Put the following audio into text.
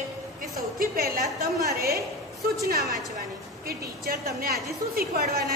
કે સૌથી પહેલાં તમારે સૂચના વાંચવાની કે ટીચર તમને આજે શું શીખવાડવાના.